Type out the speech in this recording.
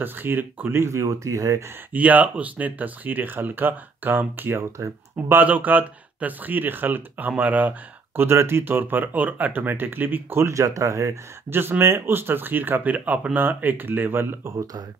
तस्खीर खुली हुई होती है या उसने तस्खीर खल्क का काम किया होता है। बाज़ औक़ात तस्खीर खल्क हमारा कुदरती तौर पर और ऑटोमेटिकली भी खुल जाता है, जिसमें उस तस्खीर का फिर अपना एक लेवल होता है।